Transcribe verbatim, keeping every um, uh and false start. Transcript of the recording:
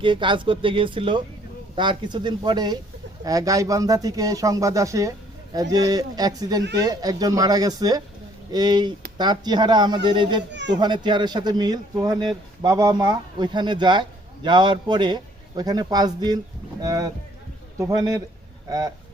কে কাজ করতে গিয়েছিল, তার কিছুদিন পরেই আহ, গাইবান্ধা থেকে সংবাদ আসে আহ, যে অ্যাক্সিডেন্টে একজন মারা গেছে। এই তার চেহারা আমাদের এই যে তুফানের চেহারার সাথে মিল। তুফানের বাবা মা ওইখানে যায়, যাওয়ার পরে ওইখানে পাঁচ দিন আহ, তুফানের আহ,